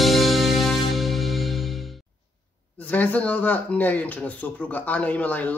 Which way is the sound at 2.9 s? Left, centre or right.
Left.